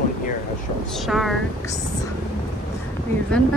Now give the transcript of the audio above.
One here has sharks. Sharks. We've been